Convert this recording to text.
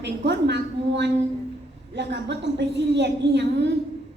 เป็นคนมักม่วน แล้วก็บ่ต้องไปซีเรียสอีหยัง